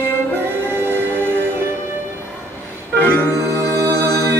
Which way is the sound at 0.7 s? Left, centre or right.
Right.